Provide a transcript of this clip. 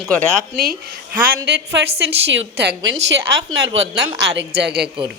করে, আপনি 100% শিওর থাকবেন সে আপনার বদনাম আরেক জায়গায় করবে।